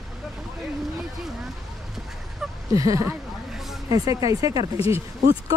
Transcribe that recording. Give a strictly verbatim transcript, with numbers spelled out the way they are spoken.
ऐसे कैसे करते हैं उसको?